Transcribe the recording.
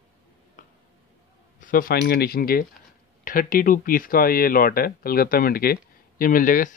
सब fine condition के। 32 piece का ये लॉट है कलकत्ता मिंट के, ये मिल जाएगा।